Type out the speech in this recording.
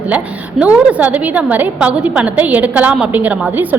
100% வரை பகுதி பணத்தை எடுக்கலாம் அப்படிங்கிற மாதிரி.